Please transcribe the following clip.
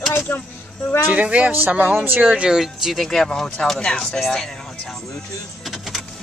Like around. Do you think they have summer homes here, or do you think they have a hotel that they stay at? In a hotel. Bluetooth?